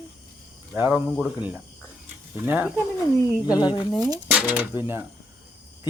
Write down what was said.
വേറെ ഒന്നും കൊടുക്കുന്നില്ല. പിന്നെ ഈ കളറിനെ പിന്നെ.